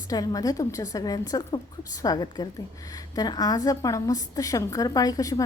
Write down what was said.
स्टाईलमध्ये तुमच्या सगळ्यांचं खूप खूप स्वागत करते. तर आज आपण मस्त शंकरपाळी कशी